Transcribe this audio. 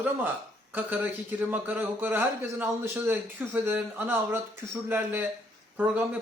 Ama kakara, kikiri, makara, kokara herkesin anlaşıldığı küfreden ana avrat küfürlerle program.